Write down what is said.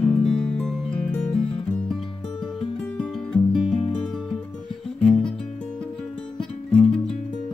(no speech)